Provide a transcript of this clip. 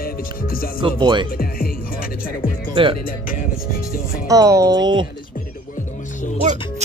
Good boy. There. Oh. What?